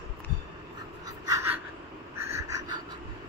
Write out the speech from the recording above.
(no speech)